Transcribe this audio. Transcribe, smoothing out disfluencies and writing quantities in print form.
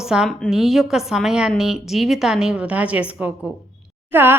నీ యొక్క సమయాన్ని, జీవితాన్ని వృధా చేసుకోకు. ఇక.